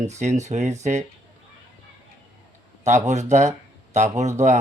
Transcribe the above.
Change হয়েছে। তাপসদা।